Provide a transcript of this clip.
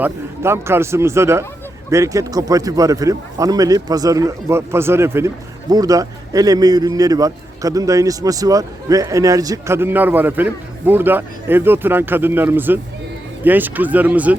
Var. Tam karşımızda da Bereket Kooperatif var efendim. Hanımeli pazarı efendim. Burada el emeği ürünleri var. Kadın dayanışması var ve enerjik kadınlar var efendim. Burada evde oturan kadınlarımızın, genç kızlarımızın.